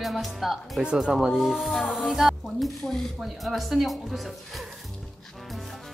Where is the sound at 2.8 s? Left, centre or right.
Centre.